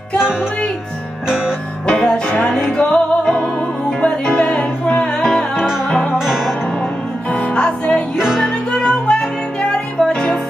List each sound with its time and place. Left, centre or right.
0.2 s music: centre
1.9 s music: centre
5.1 s music: centre
6.1 s music: centre
7.2 s music: left